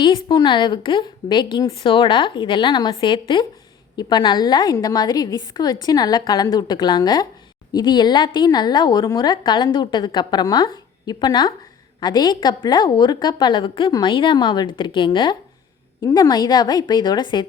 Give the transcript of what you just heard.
Teaspoon அளவுக்கு baking soda இதெல்லாம் நம்ம சேர்த்து இப்போ நல்லா இந்த மாதிரி விஸ்கு வச்சு நல்லா கலந்து விட்டுக்கலாங்க. இது எல்லாத்தையும் நல்லா ஒரு முறை கலந்து விட்டதுக்கப்புறமா இப்போ நான் அதே கப்பில் 1 கப் அளவுக்கு மைதா மாவு எடுத்திருக்கேங்க. இந்த மைதாவை இப்போ இதோட சேர்த்து.